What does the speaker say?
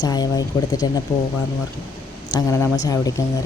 ചായ വാങ്ങിക്കൊടുത്തിട്ട് തന്നെ പോകാമെന്ന് പറഞ്ഞു. അങ്ങനെ നമ്മൾ ചായ കുടിക്കാൻ കയറി.